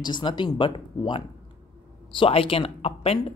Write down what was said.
Which is nothing but 1. So I can append